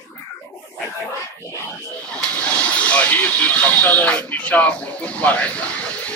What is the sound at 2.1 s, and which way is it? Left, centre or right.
Speech, centre.